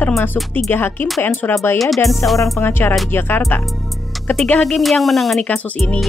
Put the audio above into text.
termasuk 3 hakim PN Surabaya dan seorang pengacara di Jakarta. Ketiga hakim yang menangani kasus ini